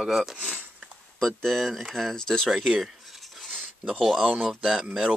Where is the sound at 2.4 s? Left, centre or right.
Centre.